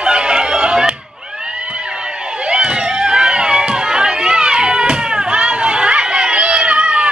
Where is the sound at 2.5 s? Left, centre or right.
Right.